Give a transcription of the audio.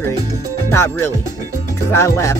Not really, because I left.